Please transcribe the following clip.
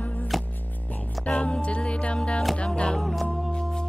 Dum diddly dum dum dum dum.